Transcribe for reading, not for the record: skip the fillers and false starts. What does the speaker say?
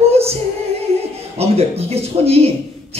보세. 어머니들 이게 손이.